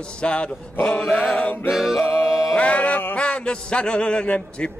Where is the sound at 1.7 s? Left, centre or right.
Centre.